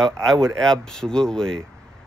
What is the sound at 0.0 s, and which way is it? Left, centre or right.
Speech, centre.